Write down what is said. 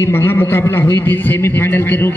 महामुकाबला हुई थी सेमीफाइनल के रूप।